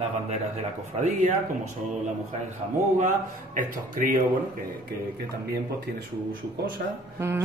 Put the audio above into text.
Las banderas de la cofradía, como son la mujer en jamuga, estos críos, bueno, que también pues tiene su cosa.